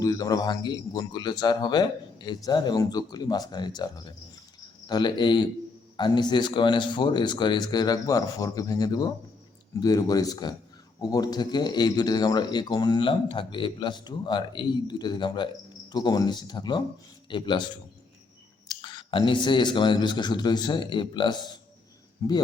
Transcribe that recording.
দুই যদি আমরা ভাঙ্গি, গুণ করলে চার হবে, এই চার এবং যোগ করলে মাঝখানে চার হবে। তাহলে এই আর নিচে square minus four, a square a square রাখবো আর ফোরকে ভেঙে দেবো দুইয়ের উপর স্কোয়ার। উপর থেকে এই দুইটা থেকে আমরা এ কমন নিলাম, থাকবে এ প্লাস টু। আর এই দুইটা থেকে আমরা টু কমন নিচ্ছি, থাকলো এ প্লাস টু। আর নিচে a square minus b square সূত্র হচ্ছে এ প্লাস বি।